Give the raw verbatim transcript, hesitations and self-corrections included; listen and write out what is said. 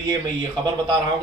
लिए मैं ये खबर बता रहा हूं।